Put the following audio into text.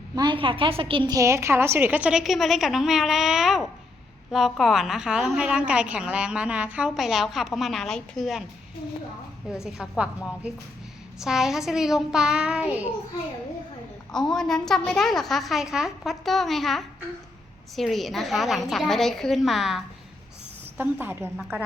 ไม่ค่ะ แค่ skin test ค่ะ แล้วสิริก็จะได้ขึ้นมาเล่นกับน้องแมวแล้ว รอก่อนนะคะ ต้องให้ร่างกายแข็งแรงมานาเข้าไปแล้วค่ะ เพราะมานาไล่เพื่อน ตรงนี้เหรอ ดูสิคะกวักมองพี่ใช่ค่ะสิริลงไป อันนี้ของใครอ่ะไม่มีใครเลย อ๋ออันนั้นจำไม่ได้เหรอคะใครคะพอตเตอร์ไงคะสิรินะคะ หลังจากไม่ได้ขึ้นมา ตั้งแต่เดือนมกรา